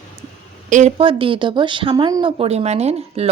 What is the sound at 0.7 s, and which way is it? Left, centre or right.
Speech, right.